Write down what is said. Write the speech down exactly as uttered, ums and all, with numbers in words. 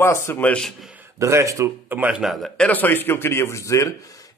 Aço, mas de resto, mais nada. Era só isto que eu queria vos dizer.